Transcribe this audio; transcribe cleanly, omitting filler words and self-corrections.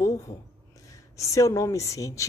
Burro. Seu nome científico.